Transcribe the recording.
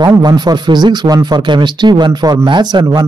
One for physics, one for chemistry, one for maths and one